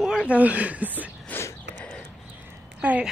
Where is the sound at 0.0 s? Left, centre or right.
Centre.